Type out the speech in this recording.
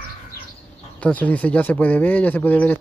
Entonces dice, ya se puede ver, ya se puede ver.